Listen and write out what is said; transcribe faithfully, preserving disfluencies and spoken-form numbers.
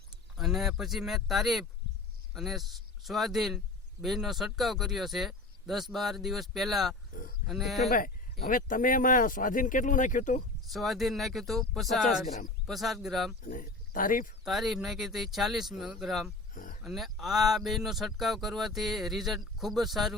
અને પછી મેં તારીફ અને સ્વાધીન બેનો છંટકાવ કર્યો છે દસ બાર દિવસ પહેલા. અને વિક્રમભાઈ, હવે તમે એમાં સ્વાધીન કેટલું નાખ્યું હતું? સ્વાધીન નાખ્યું હતું પચાસ પચાસ ગ્રામ. પચાસ ગ્રામ. અને તારીફ? તારીફ નાખી હતી ચાલીસ ગ્રામ. અને આ બેનો છંટકાવ કરવાથી રિઝલ્ટ ખૂબ જ સારું.